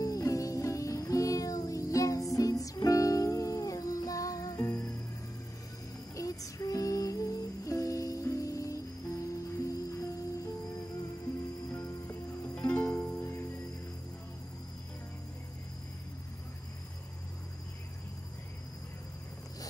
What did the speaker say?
Yes, it's real love. It's real.